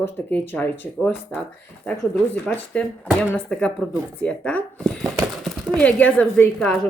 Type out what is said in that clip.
Такий чайчик. Ось так. Так що, друзі, бачите, є в нас така продукція, так? Ну, як я завжди і кажу,